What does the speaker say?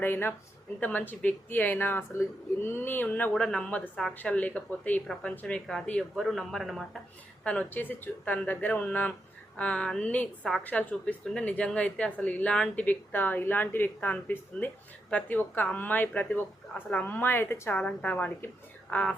అయినా, ఎంత మంచి వ్యక్తి అయినా, అసలు ఎన్ని ఉన్నా కూడా నమ్మదు. సాక్ష్యాలు లేకపోతే ఈ ప్రపంచమే కాదు, ఎవ్వరూ నమ్మరనమాట. తను వచ్చేసి తన దగ్గర ఉన్న అన్ని సాక్ష్యాలు చూపిస్తుంటే నిజంగా అయితే అసలు ఇలాంటి వ్యక్తా, ఇలాంటి వ్యక్తా అనిపిస్తుంది. ప్రతి ఒక్క అమ్మాయి, ప్రతి ఒక్క అసలు అమ్మాయి అయితే చాలంట వాడికి.